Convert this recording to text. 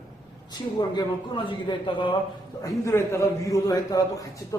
친구 관계만 끊어지기도 했다가 힘들어했다가 위로도 했다가 또 같이 또.